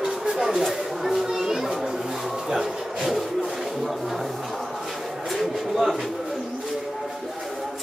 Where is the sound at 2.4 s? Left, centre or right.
Centre.